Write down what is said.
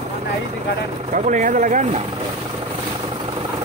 නෑ ඉතින් කඩන්නේ. කකුලෙන් ඇදලා ගන්න.